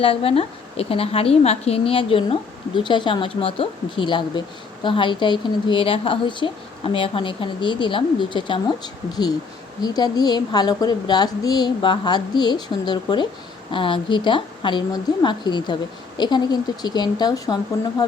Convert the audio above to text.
লাগবে না। এখানে হাঁড়ি মাখিয়ে নেওয়ার জন্য 2 চা চামচ মতো ঘি লাগবে। তো হাঁড়িটা এখানে ধুয়ে রাখা হয়েছে। আমি এখন এখানে দিয়ে দিলাম 2 চা চামচ ঘি। ঘিটা দিয়ে ভালো করে ব্রাশ দিয়ে বা হাত দিয়ে সুন্দর করে ঘিটা হাঁড়ির মধ্যে মাখিয়ে নিতে হবে। এখানে কিন্তু চিকেনটাও সম্পূর্ণভাবে।